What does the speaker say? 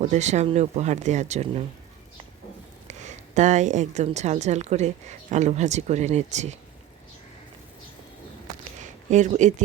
ওদের সামনে উপহার দেওয়ার জন্য। তাই একদম ঝাল ঝাল করে আলু ভাজি করে নিচ্ছি। এর।